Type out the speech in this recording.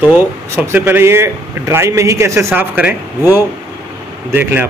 तो सबसे पहले ये ड्राई में ही कैसे साफ़ करें वो देख लें आप।